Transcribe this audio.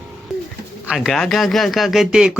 अगं अगं अगं अगं अगं ते.